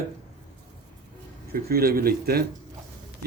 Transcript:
Köküyle birlikte.